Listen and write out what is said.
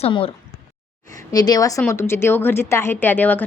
म्हणजे देवासमोर तुमचे देवघर जिथं आहे त्या देवाघर.